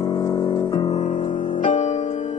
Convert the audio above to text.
(no speech)